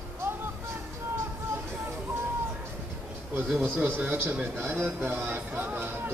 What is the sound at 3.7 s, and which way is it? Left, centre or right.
A man's voice, right.